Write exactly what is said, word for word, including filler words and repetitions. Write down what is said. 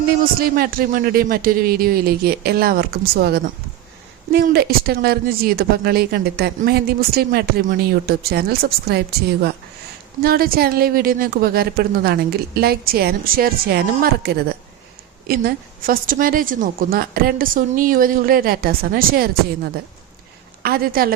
മുസ്ലിം മാട്രിമോണിയുടെ മറ്റൊരു വീഡിയോയിലേക്ക് എല്ലാവർക്കും സ്വാഗതം. നിങ്ങളുടെ ഇഷ്ടങ്ങളറിഞ്ഞ ജീവിത പങ്കാളിയെ കണ്ടെത്താൻ മെഹന്തി മുസ്ലിം matrimony YouTube channel subscribe ചെയ്യുക. ഞങ്ങളുടെ ചാനലിലെ വീഡിയോ നിങ്ങൾക്ക് ഉപകാരപ്പെടുന്നതാണെങ്കിൽ ലൈക്ക് ചെയ്യാനും ഷെയർ ചെയ്യാനും മറക്കരുത്. ഇന്ന് ഫസ്റ്റ് മാരേജ് നോക്കുന്ന രണ്ട് സുന്നി യുവതികളുടെ ഡാറ്റാസാണ് ഷെയർ ചെയ്യുന്നത്. ആദ്യത്തെ ആളുടെ.